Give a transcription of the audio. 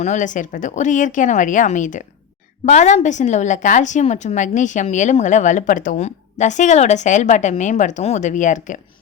உணவில் சேர்ப்பது ஒரு இயற்கையான வழியாக அமையுது. பாதாம் பிசினில் உள்ள கால்சியம் மற்றும் மக்னீசியம் எலும்புகளை வலுப்படுத்தவும் தசைகளோட செயல்பாட்டை மேம்படுத்தவும் உதவியாக இருக்குது.